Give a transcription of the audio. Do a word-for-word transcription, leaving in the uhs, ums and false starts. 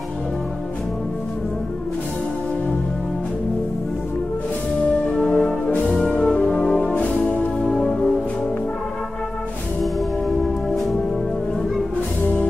(no speech)